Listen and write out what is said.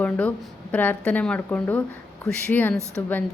ಪ್ರಾರ್ಥನೆ ಮಾಡಿಕೊಂಡು ಖುಷಿ ಅನ್ನಿಸ್ತು ಬಂದ್ವಿ.